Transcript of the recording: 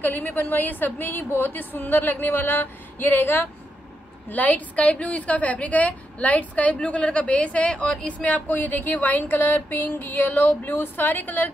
कली में बनवाइए, सब में ही बहुत ही सुंदर लगने वाला ये रहेगा। Light sky blue इसका फैब्रिक है, light sky blue colour का बेस है और इसमें आपको ये देखिए wine colour, pink, yellow, blue सारे कलर।